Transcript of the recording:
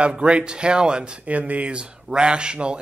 Have great talent in these rational